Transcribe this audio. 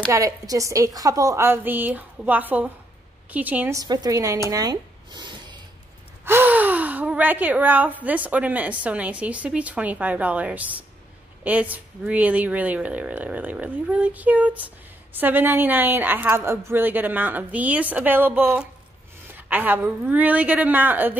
Got it, just a couple of the waffle keychains for $3.99. Wreck-It Ralph, this ornament is so nice. It used to be $25. It's really, really, really, really, really, really, really cute. $7.99. I have a really good amount of these available. I have a really good amount of